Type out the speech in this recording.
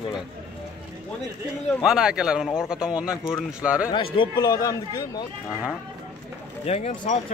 Bo'ladi. 12 million. Mana akalar, mana orqa tomondan ko'rinishlari. Mana shu do'ppili odamniki mol. Aha. Yangam sog'.